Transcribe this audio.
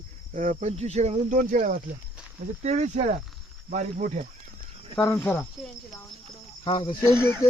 25 शेळ्यामधून दोन शेळ्या वाचल्या, म्हणजे 23 शेळ्या बारीक मोठ्या सरांसरा. हा, तर शेळी ते.